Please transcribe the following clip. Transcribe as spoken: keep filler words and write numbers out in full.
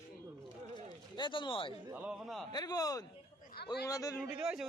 এ তন্ময়, ভালো হবে না? এ বোন, ওই ওনাদের রুটি দেওয়া হয়েছে।